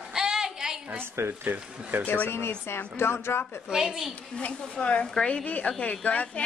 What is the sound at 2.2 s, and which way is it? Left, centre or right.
Speech, left.